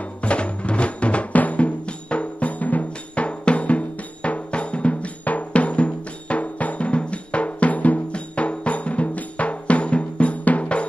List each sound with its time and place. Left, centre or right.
0.2 s drum: left